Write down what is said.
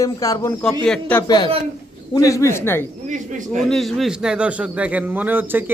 Carbon copy একটা pair, 19-20 নাই, 19-20 নাই। দর্শক দেখেন, মনে হচ্ছে কি।